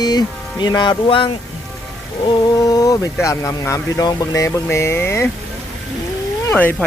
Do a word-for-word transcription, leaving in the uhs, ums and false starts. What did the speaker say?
มีนาด้วง โอ้มีแต่อันงามๆพี่น้องเบิ่งแหน่เบิ่งแหน่ อืมไอ้ไผ